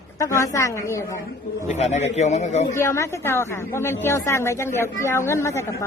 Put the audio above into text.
ต้องขอสร้างอันนี้ค่ะ ที่ขาดในก็เกี่ยวมันก็ เกี่ยวมาคือเก่าค่ะบ่แม่นเกี่ยวสร้างได้จังเดียวเกี่ยวเงินมาใส่กระเป๋า